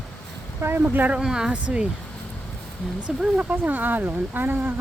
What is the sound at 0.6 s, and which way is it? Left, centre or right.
Speech, right.